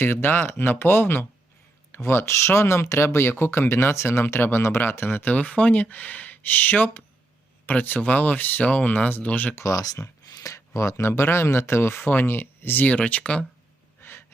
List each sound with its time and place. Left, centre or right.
0.0 s speech: left
4.4 s speech: left
5.3 s speech: left
9.6 s speech: left
12.8 s speech: left
14.0 s a sound: left